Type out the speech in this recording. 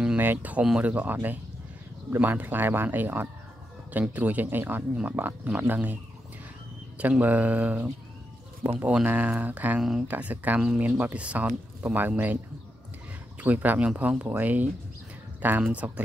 មែកធំឬក៏អត់ទេ បានផ្លែបានអីអត់ ចេញត្រួយចេញអីអត់ ខ្ញុំអត់ដឹងទេ។ អញ្ចឹងបើបងប្អូនណាខាងកសិកម្មមានបទពិសោធន៍ប្របើមែក ជួយប្រាប់ខ្ញុំផង ព្រោះអីតាមស្រុក។